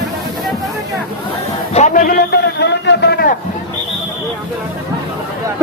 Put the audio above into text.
সামনে গেলে।